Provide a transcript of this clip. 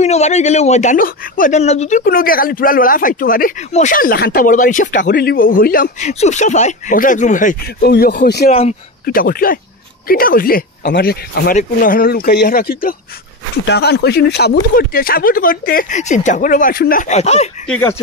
ইনো বারোই গেলে ময়দানো, ময়দানো যদি কুনুগে খালি থুড়া লড়া পাইতো পারে, মশার লাখানতা বড় বাড়ি চেষ্টা করি লিব, কইলাম, চুপচাপ আয়। ও টাকু ভাই, ও ইয়ে কইছিলাম। কিতা কইছলে? কিতা কইছলে? আমারে কুনুখানো লুকাইয়া রাখিতো। কিতা খান কইছিনু, সাবুত করতে, সাবুত করতে। চিন্তা করো বা শুনা। আচ্ছা, ঠিক আছে।